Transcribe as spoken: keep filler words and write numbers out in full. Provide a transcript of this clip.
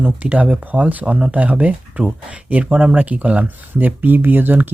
উক্তিটা হবে ফলস, অন্যটায় হবে ট্রু। এরপর আমরা কি করলাম যে পি বিয়োজন।